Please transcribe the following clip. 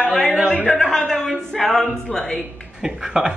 I really don't know how that one sounds like.